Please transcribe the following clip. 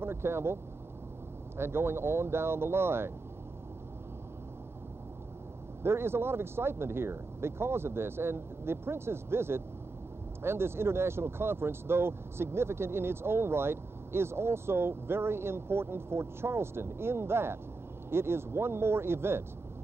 Governor Campbell, and going on down the line. There is a lot of excitement here because of this, and the prince's visit and this international conference, though significant in its own right, is also very important for Charleston in that it is one more event.